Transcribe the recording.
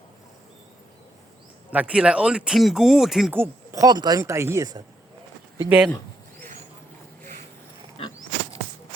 หลักที่อะไร โอ้ นี่ถิ่นกู ถิ่นกู พ่อมึงตาย มึงตายเหี้ยสัตว์ บิ๊กเบน